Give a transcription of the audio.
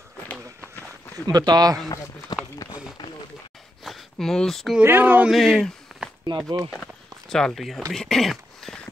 बता। मुस्कुराने चल रही है अभी।